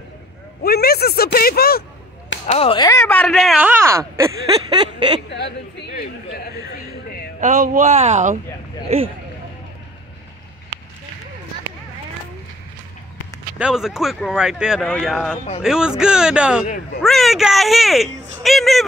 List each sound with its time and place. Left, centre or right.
0.7 s speech: left
2.4 s speech: left; by 4.0 s centre
4.2 s a sound: centre
5.3 s a sound: left
7.3 s speech: right
13.6 s speech: centre
16.6 s speech: left
17.0 s speech: centre